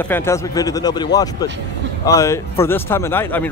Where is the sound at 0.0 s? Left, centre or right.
Centre.